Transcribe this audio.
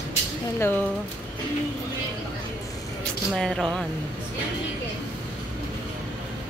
Hello. Meron.